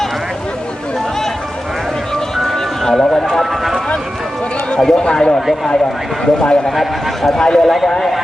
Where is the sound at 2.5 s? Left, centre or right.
Centre.